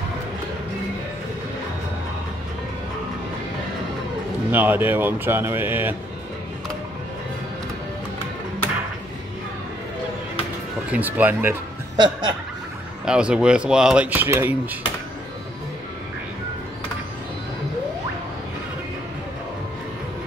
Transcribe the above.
No idea what I'm trying to hit here. Fucking splendid. That was a worthwhile exchange.